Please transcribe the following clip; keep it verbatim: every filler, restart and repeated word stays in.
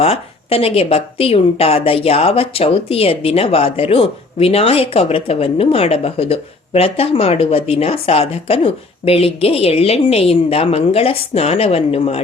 ತನಗೆ ಭಕ್ತಿಯುಂಟಾದ ಯಾವ ಚೌತಿಯ ದಿನವಾದರೂ ವಿನಾಯಕ ವ್ರತವನ್ನು ಮಾಡಬಹುದು. ವ್ರತ ಮಾಡುವ ದಿನ ಸಾಧಕನು ಬೆಳಿಗ್ಗೆ ಎಳ್ಳೆಣ್ಣೆಯಿಂದ ಮಂಗಳ ಸ್ನಾನವನ್ನು ಮಾಡಿ.